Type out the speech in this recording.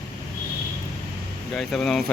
guys, അപ്പോൾ നമ്മൾ